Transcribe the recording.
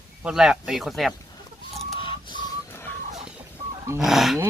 โคตรแรกไอ้ยโคตรแซ่บ